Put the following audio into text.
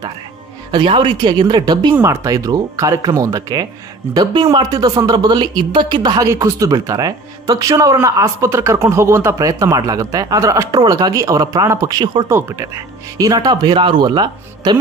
ಅದು ಯಾವ ರೀತಿಯಾಗಿ ಅಂದರೆ, ಡಬ್ಬಿಂಗ್ ಮಾಡ್ತಾ ಇದ್ರು ಕಾರ್ಯಕ್ರಮವೊಂದಕ್ಕೆ. ಡಬ್ಬಿಂಗ್ ಮಾಡ್ತಿದ್ದ ಸಂದರ್ಭದಲ್ಲಿ ಇದ್ದಕ್ಕಿದ್ದ ಹಾಗೆ ಕುಸಿದು ಬೀಳ್ತಾರೆ. ತಕ್ಷಣ ಅವರನ್ನ ಆಸ್ಪತ್ರೆ ಕರ್ಕೊಂಡು ಹೋಗುವಂತ ಪ್ರಯತ್ನ ಮಾಡಲಾಗುತ್ತೆ. ಆದರೆ ಅಷ್ಟರೊಳಗಾಗಿ ಅವರ ಪ್ರಾಣ ಪಕ್ಷಿ ಹೊರಟೋಗ್ಬಿಟ್ಟಿದೆ. ಈ ನಟ ಬೇರಾರು ಅಲ್ಲ, ತಮಿಳು.